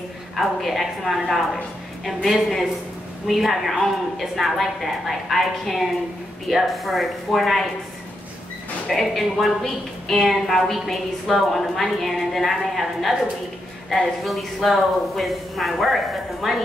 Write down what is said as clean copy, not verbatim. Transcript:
I will get X amount of dollars. In business, when you have your own, it's not like that. Like, I can be up for 4 nights in 1 week, and my week may be slow on the money end, and then I may have another week that is really slow with my work, but the money